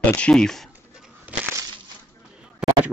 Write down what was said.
A Chief. Patrick.